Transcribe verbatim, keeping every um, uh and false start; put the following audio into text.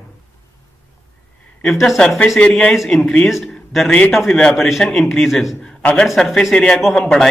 If the surface area is increased, the rate of evaporation increases. अगर surface area को हम बढ़ाएं।